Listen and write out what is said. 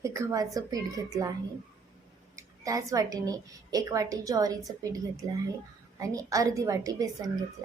हे गव्हाचं पीठ घेतलं आहे. त्याच वाटीने एक वाटी ज्वारीचं पीठ घेतलं आहे आणि अर्धी वाटी बेसन घेतलं.